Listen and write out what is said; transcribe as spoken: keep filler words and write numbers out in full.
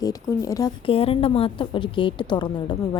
Gate കുഞ്ഞ് ഒരാൾക്ക് കയറേണ്ട മാത്രം ഒരു ഗേറ്റ് തുറന്നിടും.